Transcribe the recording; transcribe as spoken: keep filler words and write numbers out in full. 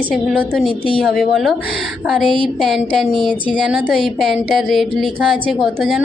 সেগুলো তো নিতেই হবে বলো। আর এই প্যান্টটা নিয়েছি, জানো তো, এই প্যান্টটার রেট লেখা আছে কত জানো?